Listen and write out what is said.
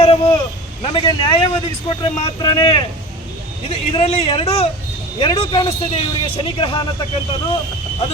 ನಮಗೆ ನ್ಯಾಯ ಒದಗಿಸಿಕೊಟ್ರೆ ಮಾತ್ರನೇ. ಇದರಲ್ಲಿ ಎರಡು ಎರಡು ಕಾಣಿಸ್ತದೆ ಇವರಿಗೆ ಶನಿಗ್ರಹ ಅನ್ನತಕ್ಕಂಥದ್ದು ಅದು.